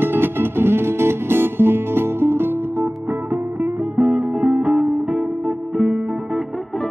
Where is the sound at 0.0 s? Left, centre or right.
Right; by 6.4 s centre.